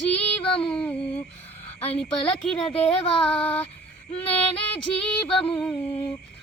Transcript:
జీవము అని పలకిన దేవా, నేనే జీవము.